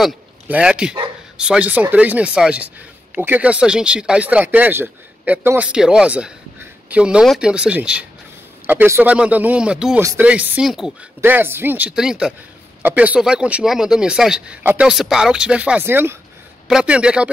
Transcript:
Black, só já são 3 mensagens. O que que essa gente, a estratégia é tão asquerosa que eu não atendo essa gente. A pessoa vai mandando uma, duas, três, 5, 10, 20, 30. A pessoa vai continuar mandando mensagem até eu separar o que estiver fazendo pra atender aquela pessoa.